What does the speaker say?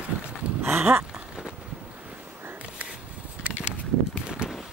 あ。